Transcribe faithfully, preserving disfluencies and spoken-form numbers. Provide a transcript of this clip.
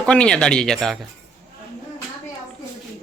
કોની અહીંયા દાડીએ ગયા હતા?